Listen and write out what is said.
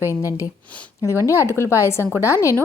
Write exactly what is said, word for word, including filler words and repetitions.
పోయిందండి. ఇదిగోండి, అటుకుల పాయసం కూడా నేను.